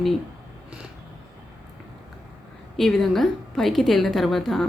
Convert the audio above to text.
ఈ విధంగా పైకి తేలిన తర్వాత.